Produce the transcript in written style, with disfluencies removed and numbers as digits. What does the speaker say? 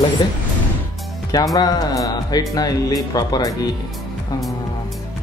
ಆಗಿದೆ. ಕ್ಯಾಮ್ರಾ ಹೈಟ್ನ ಇಲ್ಲಿ ಪ್ರಾಪರಾಗಿ.